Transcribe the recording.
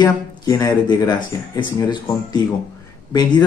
Llena eres de gracia, el Señor es contigo. Bendita